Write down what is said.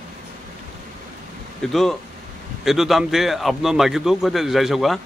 Etu time te apnar maiki tu kote jaise koa?